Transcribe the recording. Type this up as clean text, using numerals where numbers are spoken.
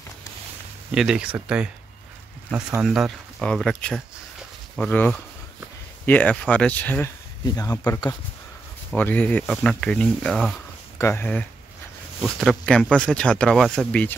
ये देख सकते हैं इतना शानदार वृक्ष है। और ये FRH है यहाँ पर का, और ये अपना ट्रेनिंग का है। उस तरफ कैंपस है, छात्रावास है, बीच।